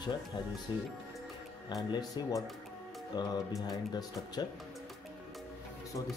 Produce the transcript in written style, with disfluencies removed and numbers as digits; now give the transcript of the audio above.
As you see, and let's see what behind the structure. So this